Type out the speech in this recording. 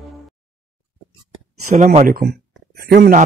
السلام عليكم. اليوم.